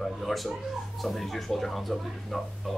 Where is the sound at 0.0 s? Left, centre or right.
Centre.